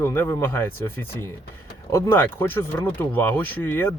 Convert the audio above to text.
Не вимагається офіційний. Однак хочу звернути увагу, що є.